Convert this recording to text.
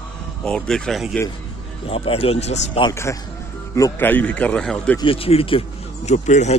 और देख रहे हैं ये यहाँ पर एडवेंचरस पार्क है, लोग ट्राई भी कर रहे हैं। और देखिए चीड़ के जो पेड़ हैं।